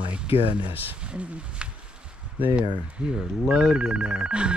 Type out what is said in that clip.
My goodness. You are loaded in there.